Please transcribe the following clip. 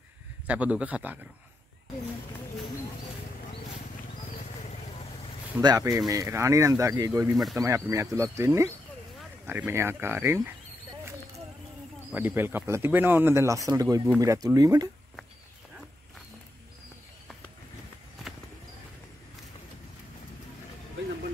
සැප දුක කතා කරමු. හොඳයි, අපේ මේ රාණි නන්දාගේ ගොවි බිමට තමයි අපි මේ ඇතුළත් වෙන්නේ. හරි, මේ ආකාරයෙන් වඩි පෙල් කපලා තිබෙනවා. ඔන්න දැන් ලස්සනට ගොවි භූමියට ඇතුල් වීමට.